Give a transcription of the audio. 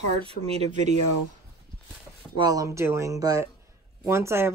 Hard for me to video while I'm doing, but once I have